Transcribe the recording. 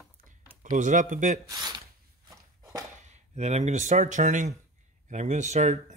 Close it up a bit. And then I'm going to start turning, and I'm going to start